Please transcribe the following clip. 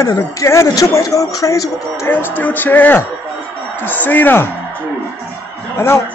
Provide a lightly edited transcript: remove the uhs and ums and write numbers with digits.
And again, and Triple H going crazy with the damn steel chair. To Cena. I know.